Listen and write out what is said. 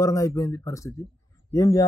ఘోరంగా అయిపోయింది పరిస్థితి. ఏం చేయాలి?